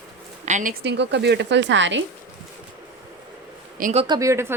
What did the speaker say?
And next ఇంకొక beautiful sari, ఇంకొక beautiful.